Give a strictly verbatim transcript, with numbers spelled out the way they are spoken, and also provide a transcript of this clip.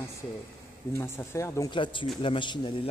Une mince affaire. Donc là, tu, la machine, elle est là.